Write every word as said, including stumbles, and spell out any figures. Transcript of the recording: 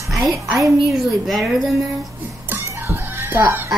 I, I am usually better than this, but